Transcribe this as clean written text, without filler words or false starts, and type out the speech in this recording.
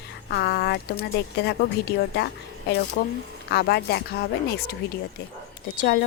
আর তোমরা দেখতে থাকো ভিডিওটা, এরকম আবার দেখা হবে নেক্সট ভিডিওতে। তো চলো।